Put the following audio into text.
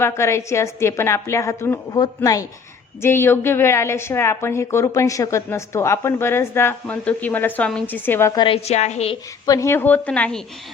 करायची असते, पण आपल्या हातून होत नाही. जे योग्य वेळ आल्याशिवाय आपण हे करू पण शकत नसतो. आपण बऱ्याचदा म्हणतो की मला स्वामींची सेवा करायची आहे, पण हे होत नाही.